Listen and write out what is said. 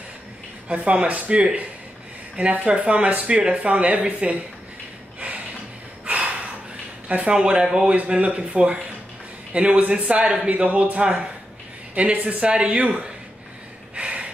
I found my spirit. And after I found my spirit, I found everything. I found what I've always been looking for. And it was inside of me the whole time. And it's inside of you.